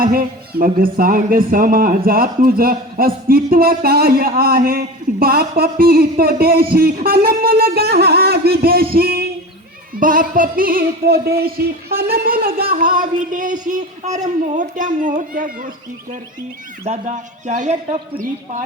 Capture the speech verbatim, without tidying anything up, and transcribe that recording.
आहे. मग सांग समाजा, तुझं अस्तित्व काय आहे? बाप पितो देशी अन मुलगा हा विदेशी. बाप पितो देशी अन मुलगा हा विदेशी. अरे, मोठ्या मोठ्या गोष्टी करती दादा, चाय टपरी.